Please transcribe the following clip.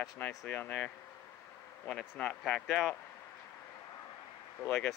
Nicely on there when it's not packed out. But like I